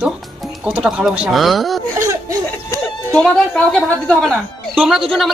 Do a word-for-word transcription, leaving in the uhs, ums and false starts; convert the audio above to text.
তো কতটা ভালোবাসে আমাকে। তোমাদের কাউকে ভাত দিতে হবে না, তোমরা দুজন।